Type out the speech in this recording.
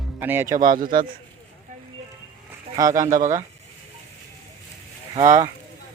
आणि याच्या बाजूचाच हा कांदा बघा, हा.